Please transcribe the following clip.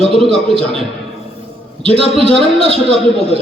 যতটুকু আপনি জানেন। যেটা আপনি জানেন না সেটা আপনি বলতে।